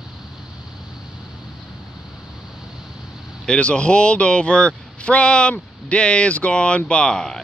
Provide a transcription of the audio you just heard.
It is a holdover from days gone by.